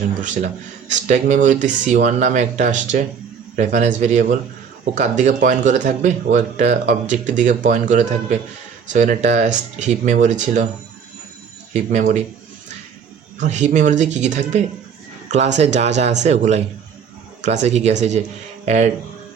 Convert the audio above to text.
পড়ছিলাম। Stack মেমোরিতে C1 নামে একটা আসছে রেফারেন্স ভেরিয়েবল। ও কার দিকে পয়েন্ট করে থাকবে? ও একটা অবজেক্টের দিকে পয়েন্ট করে থাকবে। সো এখানে একটা হিপ মেমোরি ছিল, হিপ মেমোরি। এখন হিপ মেমোরিতে কী কী থাকবে? ক্লাসে যা যা আছে ওগুলাই। ক্লাসে কী কী আছে? যে অ্যাড।